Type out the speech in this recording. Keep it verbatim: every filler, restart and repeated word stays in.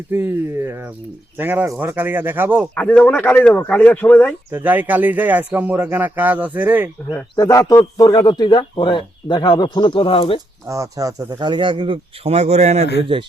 তুই চেঙ্গারা ঘর কালিকা দেখাবো। আজ যাবো না কালি যাবো, কালি এক সময় যাই। তো যাই কালি যাই, আজকে মোর একখানা কাজ আছে রে। হ্যাঁ, তো যা, তোর তোর কাছে তুই যা, পরে দেখা হবে, ফোনত কথা হবে। আচ্ছা আচ্ছা, তো কালিকা কিন্তু সময় করে এনে ধরে যাইস।